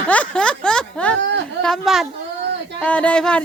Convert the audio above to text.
ทำบัตร ได้พัน